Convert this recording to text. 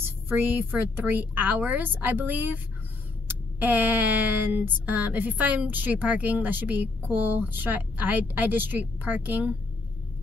Free for 3 hours, I believe. And if you find street parking, that should be cool. I did street parking.